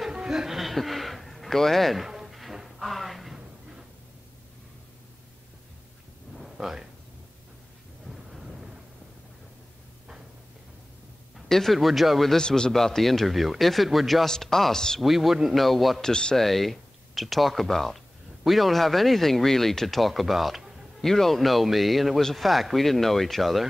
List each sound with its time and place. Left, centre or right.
0.1 s a sound: centre
6.3 s a sound: centre
8.0 s thunder: centre
11.3 s speech: centre
12.4 s a man's voice: centre
15.0 s speech: centre
16.1 s a man's voice: centre
16.3 s speech: centre
21.0 s speech: centre